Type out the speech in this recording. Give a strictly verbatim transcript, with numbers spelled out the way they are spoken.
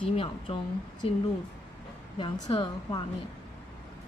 几秒钟，进入量测画面。